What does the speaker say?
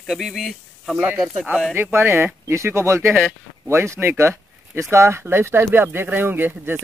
कभी भी हमला कर सकता है। आप देख पा रहे हैं, इसी को बोलते हैं वाइन स्नेक। इसका लाइफस्टाइल भी आप देख रहे होंगे, जैसे।